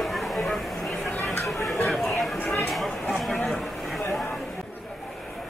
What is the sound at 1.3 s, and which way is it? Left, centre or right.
Chatter, left.